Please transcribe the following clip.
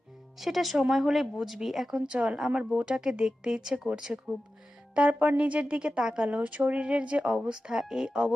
সেটা সময় হলে বুঝবি। এখন চল, আমার বউটাকে দেখতে ইচ্ছে করছে খুব। তারপর নিজের দিকে তাকালো। শরীরের যে অবস্থা, এই।